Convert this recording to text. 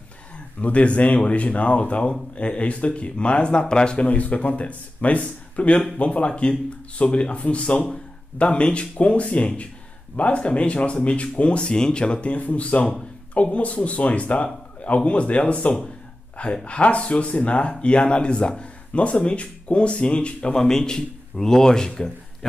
No desenho original e tal, é isso daqui. Mas na prática não é isso que acontece. Mas primeiro vamos falar aqui sobre a função da mente consciente. Basicamente, a nossa mente consciente, ela tem a função, algumas funções, tá? Algumas delas são raciocinar e analisar. Nossa mente consciente é uma mente lógica. É